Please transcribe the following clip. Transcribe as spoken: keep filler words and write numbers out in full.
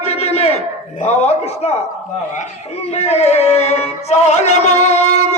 బావా కృష్ణ, నీ సాయము.